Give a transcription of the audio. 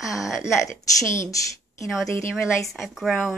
let it change. You know, they didn't realize I've grown.